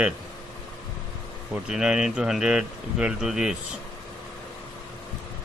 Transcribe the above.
49 into 100 equal to this.